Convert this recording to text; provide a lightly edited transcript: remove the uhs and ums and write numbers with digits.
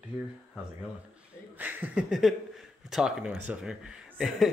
Here, how's it going? I'm talking to myself here.